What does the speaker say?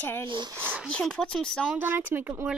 Charlie. You can put some stones on it to make it more.